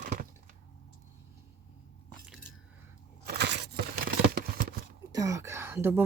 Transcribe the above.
Так,